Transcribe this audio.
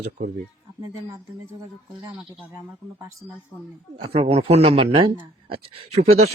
করবে? আপনাদের মাধ্যমে যোগাযোগ করলে আমাকে পাবে, আমার কোনো পার্সোনাল ফোন নেই। আপনার কোনো ফোন নাম্বার নাই? না। আচ্ছা, সুপ্রিয় দর্শক।